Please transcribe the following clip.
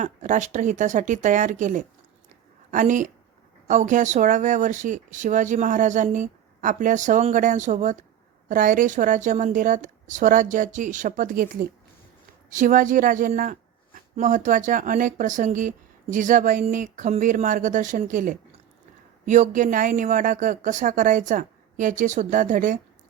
राष्ट्रहितासाठी तयार केले आणि अवघ्या 16व्या वर्षी शिवाजी महाराजांनी आपल्या सवंगड्यांसोबत रायरेश्वराच्या मंदिरात स्वराज्याची शपथ घेतली. शिवाजीराजेंना महत्त्वाच्या अनेक प्रसंगी जिजाबाईंनी खंबीर मार्गदर्शन केले. योग्य न्यायनिवाडा कसा करायचा याचे सुद्धा धडे.